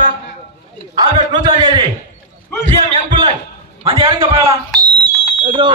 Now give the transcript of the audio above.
Albert 107 GM young bullet வந்து இறங்க பார்க்கலாம்.